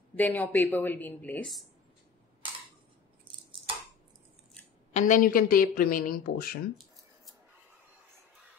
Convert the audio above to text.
Then your paper will be in place. And then you can tape remaining portion.